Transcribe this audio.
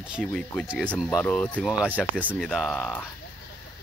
키우고 있고 이쪽에서는 바로 등화가 시작됐습니다.